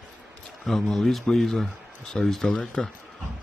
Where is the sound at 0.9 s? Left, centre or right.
Centre.